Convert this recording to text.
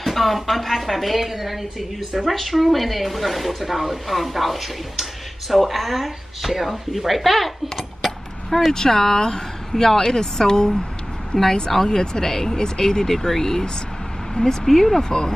Unpack my bag, and then I need to use the restroom, and then we're going to go to Dollar Tree. So I shall be right back. All right, you all. You all, it is so nice out here today. It's 80 degrees and it's beautiful.